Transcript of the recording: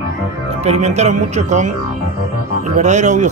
Experimentaron mucho con el verdadero audio.